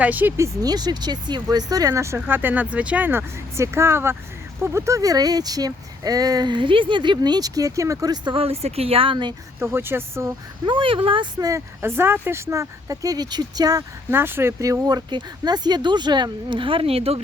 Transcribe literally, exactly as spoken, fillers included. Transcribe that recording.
А ще й пізніших часів, бо історія нашої хати надзвичайно цікава. Побутові речі, е, різні дрібнички, якими користувалися кияни того часу. Ну і, власне, затишне таке відчуття нашої Пріорки. У нас є дуже гарні і добрі.